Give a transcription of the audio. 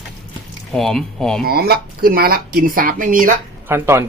หอมหอม หอมละขึ้นมาละกลิ่นสาบไม่มีละ ขั้นตอน